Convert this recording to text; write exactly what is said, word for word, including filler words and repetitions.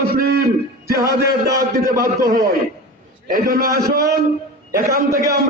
মুসলিম জিহাদের ডাক দিতে বাধ্য হয়। এই জন্য আসুন, এখান থেকে আমরা।